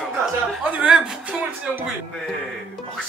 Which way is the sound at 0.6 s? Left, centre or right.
Right.